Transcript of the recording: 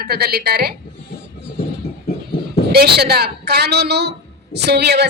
ಹಂತದಲ್ಲಿದ್ದಾರೆ. ದೇಶದ ಕಾನೂನು ಸುವ್ಯವಸ್ಥೆ.